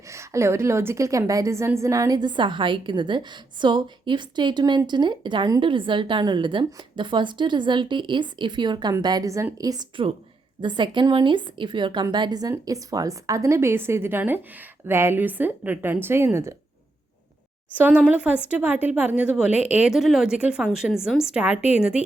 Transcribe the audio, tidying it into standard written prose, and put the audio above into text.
അല്ലേ? ഒരു ലോജിക്കൽ കമ്പാരിസൺസിനാണ് ഇത് സഹായിക്കുന്നത്. സോ if സ്റ്റേറ്റ്മെൻറ്റിന് രണ്ട് റിസൾട്ടാണുള്ളത്. The first result is if your comparison is true. The second one is if your comparison is false. അതിനെ base ചെയ്തിട്ടാണ് values return ചെയ്യുന്നത്. സോ നമ്മൾ ഫസ്റ്റ് പാർട്ടിൽ പറഞ്ഞതുപോലെ ഏതൊരു ലോജിക്കൽ ഫങ്ഷൻസും സ്റ്റാർട്ട് ചെയ്യുന്നത്